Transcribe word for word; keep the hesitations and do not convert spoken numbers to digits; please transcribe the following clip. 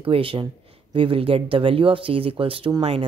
Equation, we will get the value of c is equals to minus.